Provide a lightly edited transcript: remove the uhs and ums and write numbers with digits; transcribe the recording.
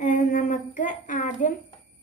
നമുക്ക് ആദ്യം